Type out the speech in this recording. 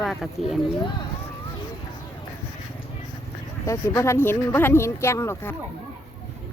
ว่าก็สิอันนี้ แต่สิบ่ทันเห็น บ่ทันเห็นแก่งหรอกค่ะ